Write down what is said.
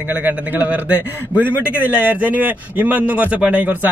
നിങ്ങൾ കണ്ട് നിങ്ങളെ വെറുതെ ബുദ്ധിമുട്ടിക്കുന്നില്ല. എനിവേ ഇമ്മ കുറച്ച് പണി, കുറച്ച്.